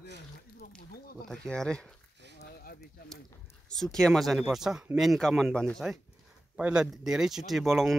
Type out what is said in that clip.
उता के अरे सुखियामा जानुपर्छ, मेन कमान भन्ने छ है। पहिला धेरैचोटि बोलाउनु।